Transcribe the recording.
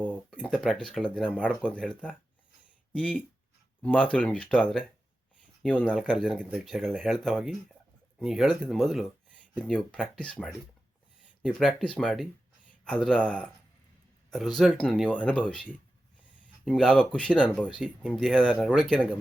ಇಂಥ ಪ್ರಾಕ್ಟೀಸ್ಗಳನ್ನ ದಿನ ಮಾಡಬೇಕು ಅಂತ ಹೇಳ್ತಾ, ಈ ಮಾತುಗಳು ನಿಮ್ಗೆ ಇಷ್ಟ ಆದರೆ ನೀವು ಒಂದು ನಾಲ್ಕಾರು ಜನಕ್ಕಿಂತ ವಿಚಾರಗಳನ್ನ ಹೇಳ್ತಾ ಹೋಗಿ. ನೀವು ಹೇಳೋದಕ್ಕಿಂತ ಮೊದಲು ಇದು ನೀವು ಪ್ರಾಕ್ಟೀಸ್ ಮಾಡಿ. ನೀವು ಪ್ರಾಕ್ಟೀಸ್ ಮಾಡಿ ಅದರ ರಿಸಲ್ಟ್ನ ನೀವು ಅನುಭವಿಸಿ, ನಿಮ್ಗೆ ಆಗೋ ಖುಷಿನ ಅನುಭವಿಸಿ, ನಿಮ್ಮ ದೇಹದ ನಡವಳಿಕೆಯನ್ನು ಗಮನಿಸಿ.